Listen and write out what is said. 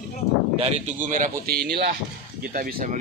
Dari Tugu Merah Putih inilah kita bisa melihat.